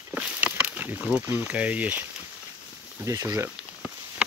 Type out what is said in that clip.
И крупненькая есть. Здесь уже.